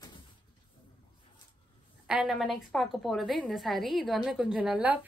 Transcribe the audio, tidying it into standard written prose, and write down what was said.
And நம்ம next பார்க்க போகிறது இந்த saree. இது வந்து கொஞ்சம் நல்லா